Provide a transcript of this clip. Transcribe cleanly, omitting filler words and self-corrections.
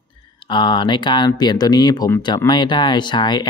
ในการเปลี่ยนตัวนี้ผมจะไม่ได้ใช้